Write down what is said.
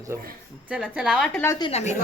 चला चला, वाट लावते ना मी.